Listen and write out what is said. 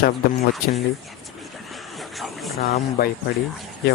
శబ్దం వచ్చింది. రామ్ భయపడి.